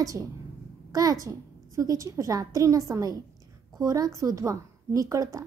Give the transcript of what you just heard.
છે, કયા છે? શું કહે છે? રાત્રિના સમયે ખોરાક શોધવા નીકળતા.